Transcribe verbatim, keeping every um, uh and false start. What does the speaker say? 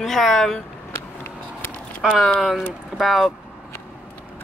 We have um about.